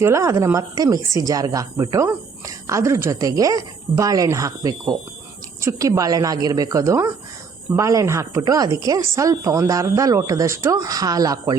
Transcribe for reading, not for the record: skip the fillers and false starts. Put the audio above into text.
ಅದನ್ನು ಮತ್ತೆ ಮಿಕ್ಸಿ ಜಾರ್ಗೆ ಹಾಕ್ಬಿಟ್ಟು ಅದ್ರ ಜೊತೆಗೆ ಬಾಳೆಹಣ್ಣು ಹಾಕಬೇಕು. ಚುಕ್ಕಿ ಬಾಳೆಹಣ್ಣು ಆಗಿರಬೇಕು ಅದು. ಬಾಳೆಹಣ್ಣು ಹಾಕ್ಬಿಟ್ಟು ಅದಕ್ಕೆ ಸ್ವಲ್ಪ ಒಂದು ಅರ್ಧ ಲೋಟದಷ್ಟು ಹಾಲು ಹಾಕ್ಕೊಳ್ಳಿ.